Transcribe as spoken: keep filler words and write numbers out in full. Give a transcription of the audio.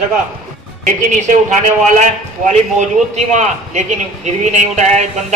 सका। लेकिन इसे उठाने वाला वाली मौजूद थी वहाँ, लेकिन फिर भी नहीं उठाया बंदा।